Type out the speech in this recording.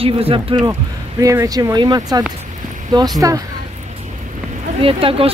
Živo za prvo vrijeme ćemo imat sad dosta. Je ta.